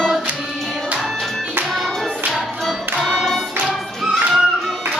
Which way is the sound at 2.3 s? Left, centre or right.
Centre.